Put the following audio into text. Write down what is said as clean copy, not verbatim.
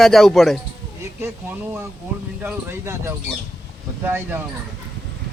ના જવું પડે. એક એક ખોનું આ ગોળ મીંડાળું રહી ના જવું પડે, બધા આવી જવા પડે.